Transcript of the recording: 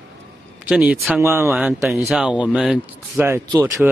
这里参观完，等一下我们再坐车。